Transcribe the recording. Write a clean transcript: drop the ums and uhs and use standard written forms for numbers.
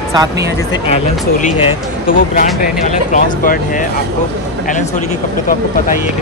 साथ में यहाँ जैसे एलन सोली है तो वो ब्रांड रहने वाला क्रॉस बर्ड है। आपको एलन सोली के कपड़े तो आपको पता ही है।